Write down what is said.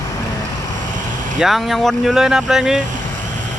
ยางยังวนอยู่เลยนะแปลงนี้